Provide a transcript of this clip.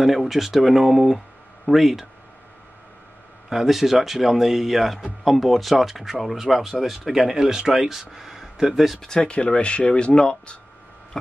Then it will just do a normal read. This is actually on the onboard SATA controller as well, so this again, it illustrates that this particular issue is not a